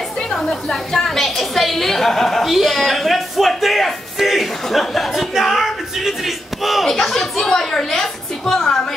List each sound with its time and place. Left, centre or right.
0.3 s a woman's voice: centre
6.9 s speech: centre
7.4 s a woman's voice: centre